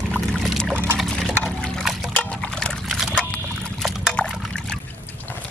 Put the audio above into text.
(no speech)